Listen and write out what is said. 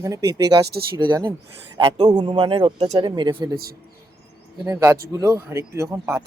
এখানে পেঁপে গাছটা ছিল জানেন, এত হনুমানের অত্যাচারে মেরে ফেলেছে এখানে গাছগুলো। আর একটু যখন পাতা।